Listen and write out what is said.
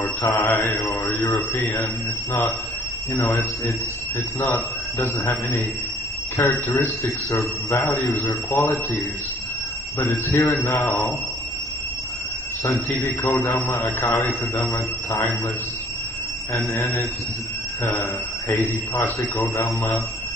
Thai or European. It's not, you know, it's not, doesn't have any characteristics or values or qualities, but it's here and now. Santitthiko Dhamma, Akaliko Dhamma, timeless, and it's Ehipassiko Dhamma.